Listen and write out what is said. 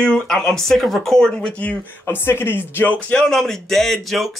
I'm sick of recording with you. I'm sick of these jokes. Y'all don't know how many dad jokes.